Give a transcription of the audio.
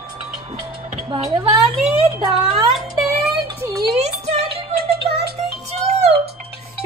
ഭഗവാനെ, ദാണ്ടെ TV stand കൊണ്ട് പാത്തിച്ചു.